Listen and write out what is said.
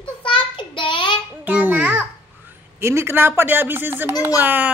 Itu sakit deh. Tuh. Ini kenapa dihabisin semua?